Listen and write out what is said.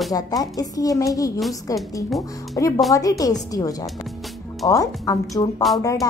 जाता है, इसलिए मैं ये यूज़ करती हूँ और ये बहुत ही टेस्टी हो जाता है। और अमचूर पाउडर।